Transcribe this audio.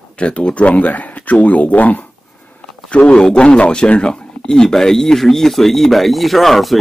这都装在周有光老先生111岁、112岁。